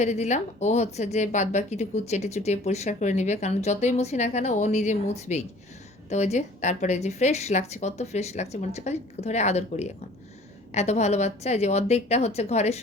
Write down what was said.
ছেড়ে দিলাম। ও হচ্ছে যে বাদ বাকিটুকু চেটে চুটে পরিষ্কার করে নেবে, কারণ যতই মুছি না কেন ও নিজে মুছবেই। তো ওই যে তারপরে যে ফ্রেশ লাগছে, কত ফ্রেশ লাগছে, মনে হচ্ছে খালি ধরে আদর করি এখন। এত ভালো বাচ্চা। এই যে অর্ধেকটা হচ্ছে ঘরে।